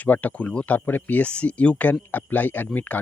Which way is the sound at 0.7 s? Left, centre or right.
Left.